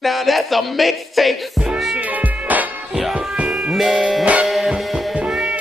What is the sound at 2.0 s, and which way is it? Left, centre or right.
Music, right.